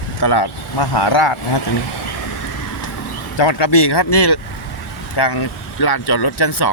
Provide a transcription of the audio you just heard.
ตลาดมหาราชนะฮะตรงนี้ จังหวัดกระบี่ครับนี่ ทางลานจอดรถชั้น